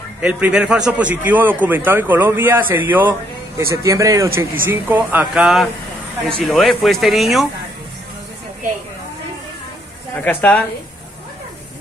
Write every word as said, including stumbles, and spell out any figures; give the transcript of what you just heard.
El primer falso positivo documentado en Colombia se dio en septiembre del ochenta y cinco acá en Siloé. Fue este niño. Acá está.